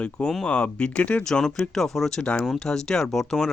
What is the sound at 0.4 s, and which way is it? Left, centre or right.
Speech, left.